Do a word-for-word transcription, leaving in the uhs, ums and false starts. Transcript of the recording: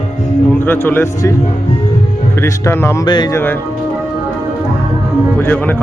বন্ধুরা চলে এসেছি, ফ্রিজটা নামবে এই জায়গায়, ওই যে ওখানে।